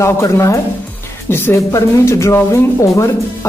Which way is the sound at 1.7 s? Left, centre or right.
Left.